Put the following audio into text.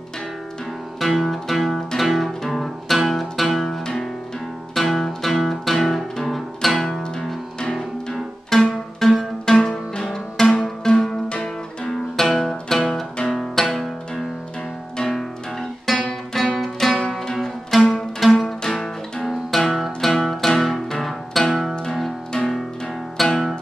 (no speech)